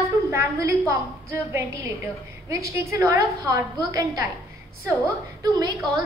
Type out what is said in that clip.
Have to manually pump the ventilator, which takes a lot of hard work and time. So to make all